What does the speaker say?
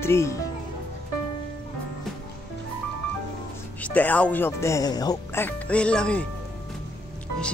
Tree. It's the house of the Hoek Villa.